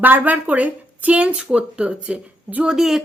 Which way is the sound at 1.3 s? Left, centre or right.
Right.